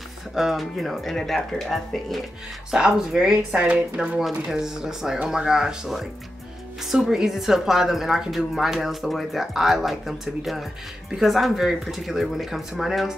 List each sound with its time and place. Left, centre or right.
0.3 s a woman's voice: centre
2.7 s speech: centre
3.5 s a woman's voice: right
4.5 s a woman's voice: centre